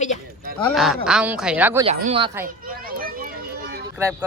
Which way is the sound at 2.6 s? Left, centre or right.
Right.